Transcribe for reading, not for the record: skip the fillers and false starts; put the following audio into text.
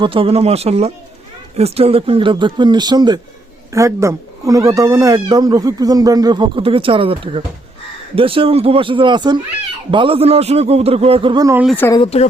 কথা হবে না মাশাল্লাহ। স্টাইল দেখবেন, গ্রাফ দেখবেন, নিঃসন্দেহে একদম কোনো কথা হবে না, একদম রফিক পিজন ব্র্যান্ডের পক্ষ থেকে 4000 টাকা। দেশে এবং প্রবাসী যারা আছেন, ভালো জেনারেশনের কবুতর ক্রয় করবেন, অনলি 4000 টাকা।